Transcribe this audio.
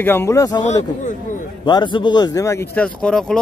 Ekan bular, assalomu alaykum. Barisi bo'g'iz, demak ikkitasi qora quloq.